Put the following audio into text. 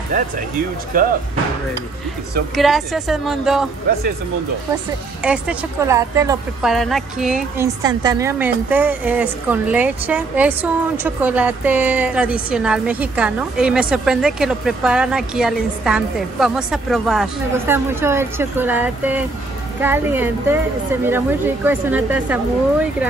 That's a huge cup. You can soak your Gracias, Edmundo. Gracias, Edmundo. Pues este chocolate lo preparan aquí instantáneamente, es con leche. Es un chocolate tradicional mexicano y me sorprende que lo preparan aquí al instante. Vamos a probar. Me gusta mucho el chocolate caliente, se mira muy rico, es una taza muy grande.